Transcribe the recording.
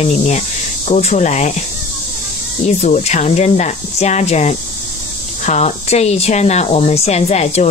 里面勾出来一组长针的加针。好，这一圈呢，我们现在就。